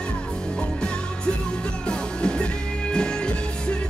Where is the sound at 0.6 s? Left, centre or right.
Centre.